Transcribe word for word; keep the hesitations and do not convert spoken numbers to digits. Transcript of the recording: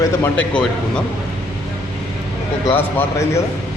అయితే మంట ఎక్కువ పెట్టుకుందాం. ఒక గ్లాస్ వాటర్ అయింది కదా.